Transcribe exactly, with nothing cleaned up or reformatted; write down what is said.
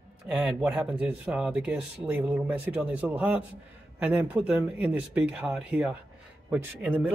And what happens is uh, the guests leave a little message on these little hearts and then put them in this big heart here, which in the middle.